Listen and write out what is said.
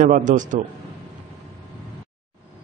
धन्यवाद दोस्तों।